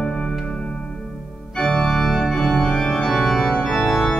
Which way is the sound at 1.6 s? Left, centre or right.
Centre.